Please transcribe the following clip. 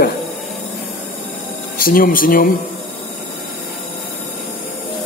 Senyum, senyum.